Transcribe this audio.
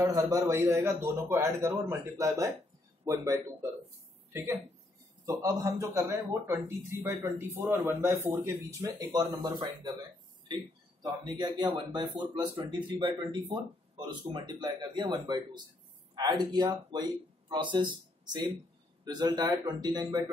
हर बार वही रहेगा, दोनों को ऐड करो और मल्टीप्लाई बाय 1/2 करो, ठीक है। तो अब हम जो कर रहे हैं वो 23/24 और 1/4 के बीच में एक और नंबर फाइंड कर रहे हैं, ठीक। तो हमने क्या किया, 1/4 प्लस 23/24 और उसको मल्टीप्लाई कर दिया 1/2 से, ऐड किया, वही process same, result आया 29।